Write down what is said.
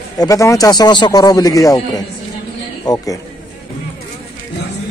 ଏବେ ତମେ ଚାଷବାସ କର ବୋଲିକି ୟା ଉପରେ। ଓକେ।